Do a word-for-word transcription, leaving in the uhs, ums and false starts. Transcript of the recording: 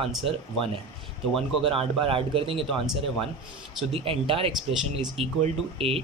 Answer one है। तो one को अगर आठ बार ऐड कर देंगे तो आंसर है one. So the entire expression is equal to eight.